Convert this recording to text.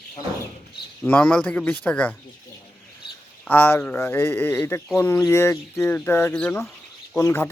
Normal থেকে 20 টাকা। আর এইটা কোন ইয়ে, এটা কি যেন কোন ঘাট?